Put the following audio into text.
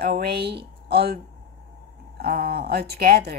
away altogether.